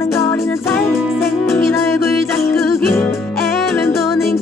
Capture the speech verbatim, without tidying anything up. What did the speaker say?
거리는 잘생긴 얼굴 자꾸 귀에 맴도는.